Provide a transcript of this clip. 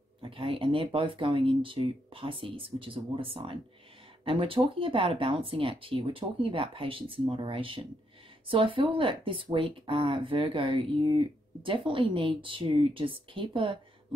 Okay, and they're both going into Pisces, which is a water sign. And we're talking about a balancing act here. We're talking about patience and moderation. So I feel that this week, Virgo, you definitely need to just keep a